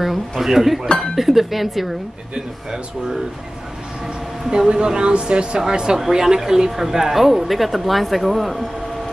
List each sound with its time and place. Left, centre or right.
0.0 s speech: centre
4.5 s speech: right; by 8.6 s centre